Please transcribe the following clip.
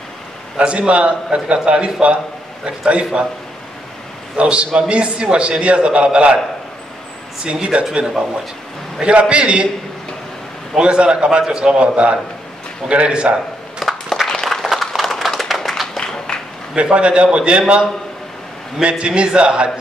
Lazima katika taarifa za kitaifa za usimamizi wa sheria za barabarani Singida tuwe namba moja. Lakini la pili, nipongeze sana kamati ya usalama barabarani, hongereni sana, mmefanya jambo jema, mmetimiza ahadi.